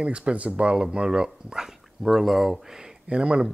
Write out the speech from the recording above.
Inexpensive bottle of Merlot, and I'm going to